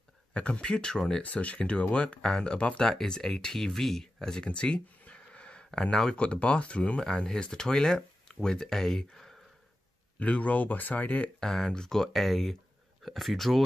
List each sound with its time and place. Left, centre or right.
0.3 s speech: left
1.2 s speech: left
2.9 s speech: centre
4.5 s a sound: left
5.7 s speech: centre
10.1 s speech: left
11.3 s speech: centre